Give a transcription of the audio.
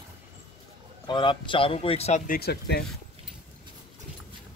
और आप चारों को एक साथ देख सकते हैं।